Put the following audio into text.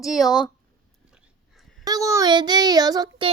지요. 그리고 얘들이 6개.